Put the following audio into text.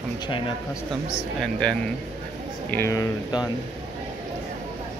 From China Customs, and then you're done.